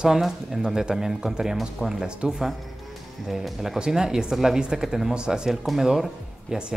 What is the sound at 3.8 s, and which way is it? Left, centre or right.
A man's voice, centre.